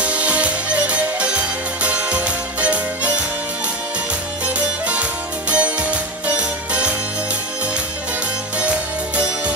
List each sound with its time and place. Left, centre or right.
0.0 s music: centre
4.6 s music: centre
8.5 s music: centre